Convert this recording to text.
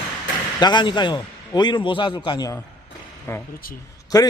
나가니까요. 오이를 못 사줄 거 아니야. 그렇지. 그래.